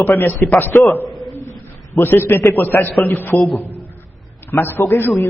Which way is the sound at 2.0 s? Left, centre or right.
Left.